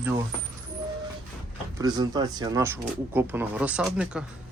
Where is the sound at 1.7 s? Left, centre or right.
Centre.